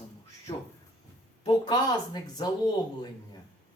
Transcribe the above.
Що показник заломлення.